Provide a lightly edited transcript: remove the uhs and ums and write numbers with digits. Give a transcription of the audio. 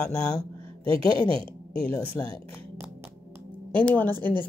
Now, they're getting it, it looks like. Anyone that's in this